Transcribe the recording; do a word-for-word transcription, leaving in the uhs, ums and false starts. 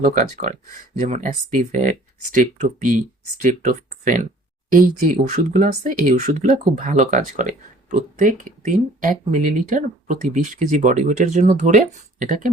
কাজ করে, যেমন অ্যাসপিভেট, স্ট্রেপ্টোপি, স্ট্রেপ্টোফেন। এই যে ওষুধগুলো আছে, এই ওষুধগুলো খুব ভালো কাজ করে। প্রত্যেক দিন এক মিলিলিটার প্রতি বিশ কেজি বডি ওয়েটের জন্য ধরে এটাকে।